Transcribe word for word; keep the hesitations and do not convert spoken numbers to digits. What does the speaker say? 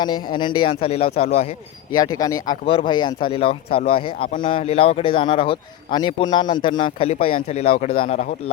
आणि N N D यांचा लिलाव चालू आहे. या ठिकाणी अकबरभाई यांचा लिलाव चालू आहे. आपण अ, लिलावाकडे जाणार आहोत आणि पुन्हा नंतरनं खलिफा यांच्या लिलावाकडे जाणार आहोत.